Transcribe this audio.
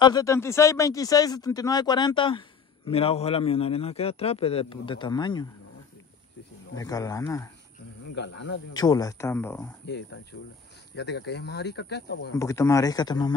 Al 76, 26, 79, 40. Mira, ojo, la millonaria no queda atrás de tamaño. No, sí, no. De galana. Galana, digo. Chula están, bo. Sí, están chulas. Fíjate que aquella es más arisca que esta, Un poquito más arisca, esta es más.